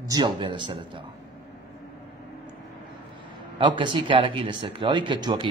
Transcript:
جێڵ بێ لە سەرەتاوە. ئەو کەسی کارەکەی لەسەر کراوەی کە تۆکەی.